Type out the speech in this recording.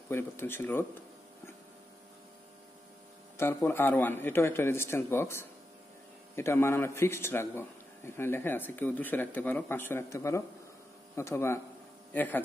পরিবর্তনশীল রোধ। তারপর R1, এটাও একটা রেজিস্ট্যান্স বক্স, এটার মান আমরা ফিক্সড রাখবো। এখানে লেখা আছে কেউ 200 রাখতে পারো, 500 রাখতে পারো, অথবা 1000।